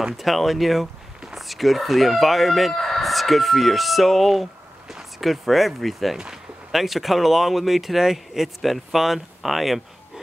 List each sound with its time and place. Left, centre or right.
0.0 s speech: centre
6.1 s speech: centre